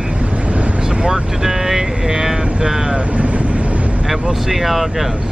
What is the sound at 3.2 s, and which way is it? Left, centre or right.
Vehicle, right.